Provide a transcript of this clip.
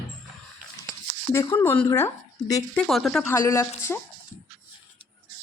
দেখুন বন্ধুরা, দেখতে কতটা ভালো লাগছে।